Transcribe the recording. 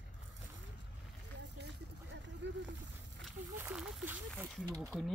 شروع بکنی.